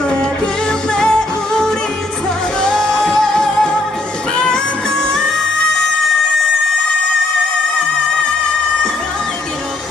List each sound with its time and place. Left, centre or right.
0.9 s music: centre
8.4 s music: centre